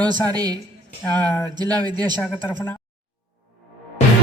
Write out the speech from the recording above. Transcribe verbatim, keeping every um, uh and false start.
మరోసారి ఆ, జిల్లా విద్యాశాఖ తరఫున.